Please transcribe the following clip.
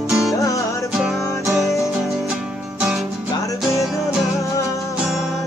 তার প্রাণে তার বেদনা।